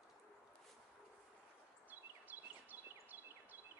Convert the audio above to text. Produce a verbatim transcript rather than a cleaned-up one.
(no speech)